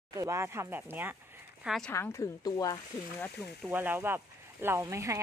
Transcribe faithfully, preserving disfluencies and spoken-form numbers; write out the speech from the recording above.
เกิดว่าทำแบบเนี้ยถ้าช้างถึงตัวถึงเนื้อถึงตัวแล้วแบบเราไม่ให้